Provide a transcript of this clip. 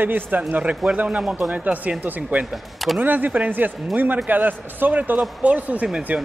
De vista nos recuerda a una motoneta 150, con unas diferencias muy marcadas, sobre todo por sus dimensiones.